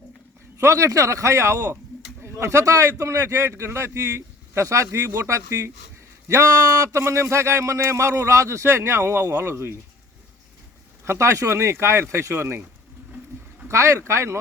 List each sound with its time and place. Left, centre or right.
0.6 s speech: right
11.0 s speech: right
13.7 s speech: right